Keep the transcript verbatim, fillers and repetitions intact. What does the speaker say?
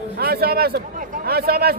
हाँ शाबाश, हाँ शाबाश।